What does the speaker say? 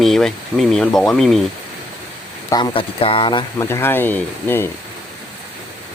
มีเว้ยไม่มีมันบอกว่าไม่มี ตามกติกานะ มันจะให้นี่